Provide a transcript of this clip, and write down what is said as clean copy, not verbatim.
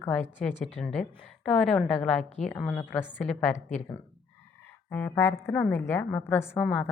കുഴച്ച് വെച്ചിട്ടുണ്ട്. ഓരോ ഉണ്ടകളാക്കി നമ്മളൊന്ന് പ്രസ്സിൽ പരത്തിയെടുക്കണം. പരത്തണമൊന്നുമില്ല, നമ്മൾ പ്രസ്സുമ്മ മാത്രം.